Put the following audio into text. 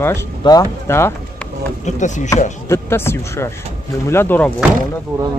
10 10 2 36. 2 36. Муомила дора бо? Муомила дора.